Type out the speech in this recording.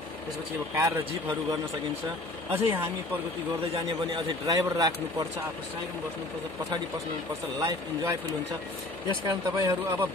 त्यसपछि अब कार र जिपहरू गर्न सकिन्छ। अझै हामी प्रगति गर्दै जाने भने अझै ड्राइभर राख्नुपर्छ, आफू साइडमा बस्नुपर्छ, पछाडि बस्नुपर्छ, लाइफ इन्जोयफुल हुन्छ। यसकारण तपाईँहरू अब।